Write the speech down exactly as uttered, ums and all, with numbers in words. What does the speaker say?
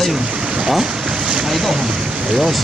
¿Ah? Hay dos. Hay dos.